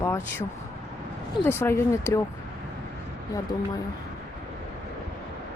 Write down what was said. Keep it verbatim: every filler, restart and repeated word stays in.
Бачу. Ну, десь в районі трьох, я думаю.